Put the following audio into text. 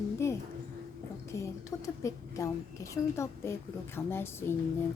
근데 이렇게 토트백 겸 이렇게 숄더백으로 겸할 수 있는.